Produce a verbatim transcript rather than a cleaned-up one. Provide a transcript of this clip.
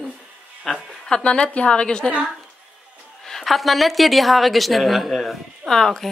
Hat Nanette die Haare geschnitten? Hat Nanette dir die Haare geschnitten? Ja, ja, ja. Ah, okay.